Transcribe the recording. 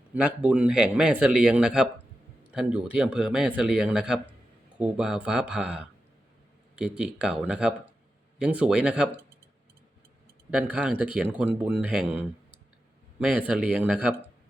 นักบุญแห่งแม่เสลียงนะครับ ท่านอยู่ที่อำเภอแม่เสลียงนะครับครูบาฟ้าผ่า เกจิเก่านะครับ ยังสวยนะครับ ด้านข้างจะเขียนคนบุญแห่งแม่เสลียงนะครับ